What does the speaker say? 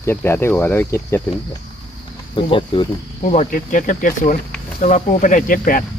78ได้หัวแล้ว77ถึง70 ปูบอก77กับ70แต่ว่าปูไปได้78